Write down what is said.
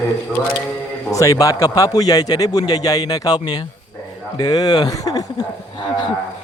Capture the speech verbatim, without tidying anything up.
ใส่บาตรกับพระผู้ใหญ่จะได้บุญใหญ่ๆนะครับเนี่ย เด้อ